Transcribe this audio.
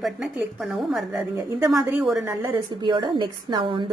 பட்டனை கிளிக் பண்ணவும் மறந்துடாதீங்க. இந்த மாதிரி ஒரு நல்ல ரெசிபியோட நெக்ஸ்ட் நான் வந்து